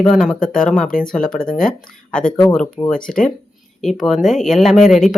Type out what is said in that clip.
நமக்கு தரும் அப்படின்னு சொல்லப்படுதுங்க. அதுக்கும் ஒரு பூ வச்சுட்டு இப்போ வந்து எல்லாமே ரெடி.